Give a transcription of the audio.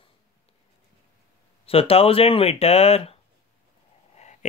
So 1000 meter.